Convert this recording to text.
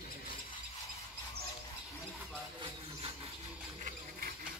मन की बातें रहती है।